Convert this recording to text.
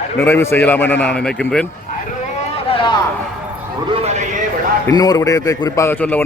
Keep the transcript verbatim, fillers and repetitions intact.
நிறைவு செய்யலாம் என நான் நினைக்கின்றேன். இன்னொரு விடயத்தை குறிப்பாக சொல்ல.